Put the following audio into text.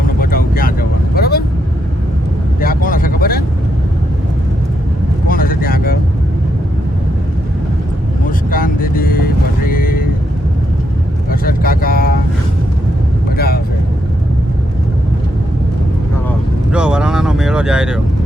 તમને બતાવું ક્યાં જવાનું, બરાબર? ત્યાં કોણ હશે ખબર હે? કોણ હશે ત્યાં આગળ? મુસ્કાન દીદી, પછી હર્ષદ કાકા, બધા હશે. ચાલો, જો વરાણાનો મેળો જાય રહ્યો.